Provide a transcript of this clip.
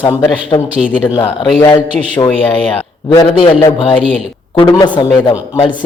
സംപ്രേഷണം ചെയ്തിരുന്ന റിയാലിറ്റി ഷോയായ വെറുതെയല്ല ഭാര്യയിൽ കുടുംബസമേതം.